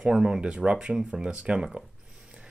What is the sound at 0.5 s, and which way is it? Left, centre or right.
Speech, right.